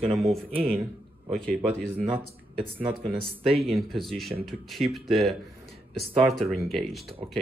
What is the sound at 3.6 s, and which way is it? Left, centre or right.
Speech, centre.